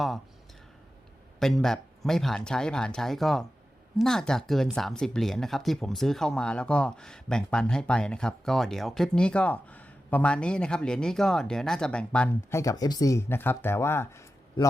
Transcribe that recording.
เป็นแบบไม่ผ่านใช้ผ่านใช้ก็ น่าจะเกิน 30 เหรียญนะครับที่ผมซื้อเข้ามาแล้วก็แบ่งปันให้ไปนะครับ ก็เดี๋ยวคลิปนี้ก็ประมาณนี้นะครับ เหรียญนี้ก็เดี๋ยวน่าจะแบ่งปันให้กับ FC นะครับ แต่ว่า ร